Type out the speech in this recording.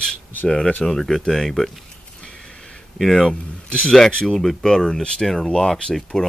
So that's another good thing. But you know, this is actually a little bit better than the standard locks they put